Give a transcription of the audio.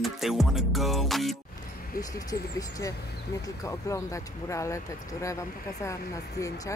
If they wanna go eat. Jeśli chcielibyście nie tylko oglądać murale, te, które Wam pokazałam na zdjęciach,